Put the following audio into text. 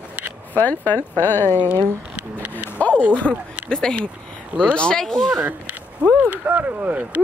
Fun, fun, fun. Oh, this thing a little shaky. Water. Woo. I thought it was.